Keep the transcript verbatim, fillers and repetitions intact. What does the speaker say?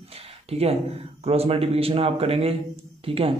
ठीक है। Cross multiplication आप करेंगे, ठीक है।